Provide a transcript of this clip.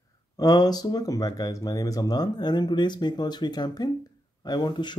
So welcome back guys, my name is Amlan, and in today's Make Knowledge Free campaign, I want to show